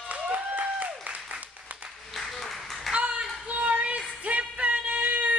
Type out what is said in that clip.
On floor is Tiffany.